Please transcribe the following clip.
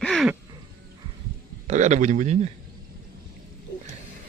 Tapi ada bunyi-bunyinya.